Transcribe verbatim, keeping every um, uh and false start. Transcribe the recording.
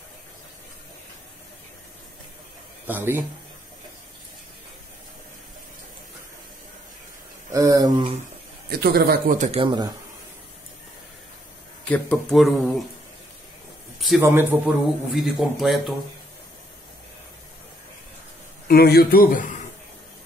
Está ali. Um, eu estou a gravar com outra câmara, que é para pôr o... Possivelmente vou pôr o, o vídeo completo no YouTube.